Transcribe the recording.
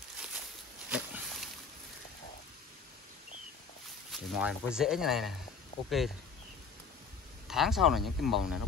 Đấy. Để ngoài nó có rễ như này này, ok. Tháng sau là những cái mầm này nó.